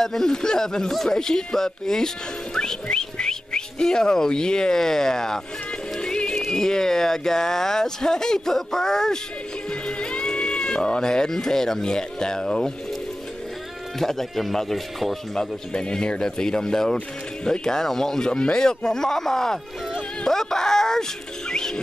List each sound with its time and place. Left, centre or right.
0.0 s speech: centre
2.5 s music: centre
2.9 s speech: left
5.9 s music: left
6.5 s speech: left
9.7 s speech: left
13.9 s speech: centre
15.3 s speech: left
18.3 s speech: left; by 19.6 s centre
20.2 s music: centre